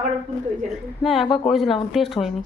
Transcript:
না, একবার করেছিলাম, টেস্ট হয়নি।